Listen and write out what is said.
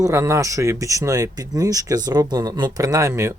Нашої бічної підніжки зроблено, ну, принаймні.